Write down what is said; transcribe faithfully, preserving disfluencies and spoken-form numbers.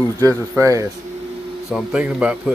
Just as fast. So I'm thinking about putting